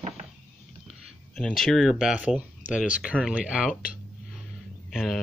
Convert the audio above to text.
An interior baffle that is currently out, and a